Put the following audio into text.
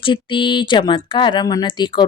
चित्ती चमत्कार म्हणती.